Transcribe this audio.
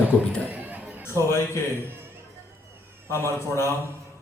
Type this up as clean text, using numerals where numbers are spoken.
কবিতা। সবাইকে আমার প্রণাম।